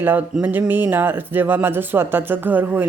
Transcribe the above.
म्हणजे मी ना जेव्हा माझं स्वतःचं घर होईल.